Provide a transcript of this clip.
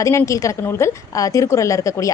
18 கீழ்கணக்கு நூல்கள் திருக்குறளில் இருக்கக்கூடிய.